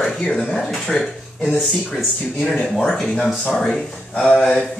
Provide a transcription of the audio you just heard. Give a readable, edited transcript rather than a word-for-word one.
Right here, the magic trick in the secrets to internet marketing. I'm sorry. If